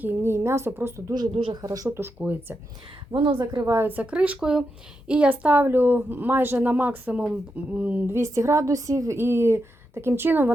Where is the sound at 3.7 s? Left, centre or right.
Right.